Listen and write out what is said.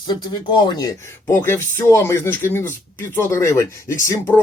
Сертифіковані. Поки все, ми знижки мінус 500 гривень. X7 Pro.